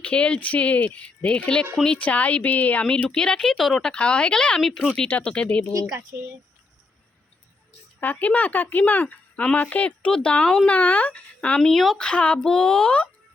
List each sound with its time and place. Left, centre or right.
0.0 s speech: centre
5.0 s speech: centre
6.1 s speech: right
8.0 s speech: left
11.7 s speech: centre
12.0 s speech: centre